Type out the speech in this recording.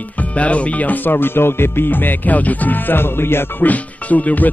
Battle me, I'm sorry dog, there be mad casualties. Silently I creep through the rhythm.